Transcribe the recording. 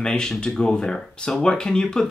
To go there. So what can you put?